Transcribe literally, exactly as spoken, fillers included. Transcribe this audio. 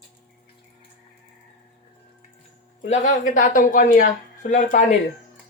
Wala ka kita atong kuan niya, solar panel.